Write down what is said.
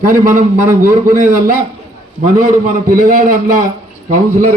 కానీ మనం కోరుకునేదల్లా మనోడు మన పిల్లగాడు అందులో కౌన్సిలర్.